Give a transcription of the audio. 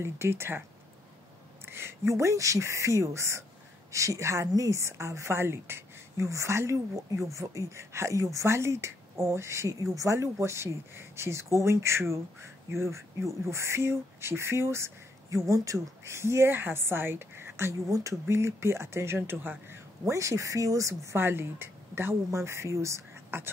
Validate her. When she feels her needs are valid, you valid or she you value what she's going through. You feel she feels you want to hear her side and you want to really pay attention to her. When she feels valid, that woman feels at